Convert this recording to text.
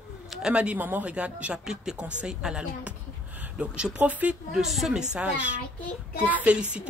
Elle m'a dit, maman, regarde, j'applique tes conseils à la loupe. Donc, je profite de ce message pour féliciter.